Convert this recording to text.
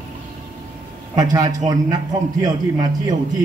ประชาชนนักท่องเที่ยวที่มาเที่ยวที่